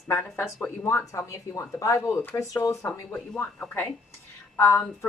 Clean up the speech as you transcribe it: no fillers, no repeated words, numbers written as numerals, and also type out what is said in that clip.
Manifest what you want. Tell me if you want the Bible, the crystals. Tell me what you want, okay? For